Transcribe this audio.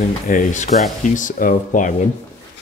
A scrap piece of plywood.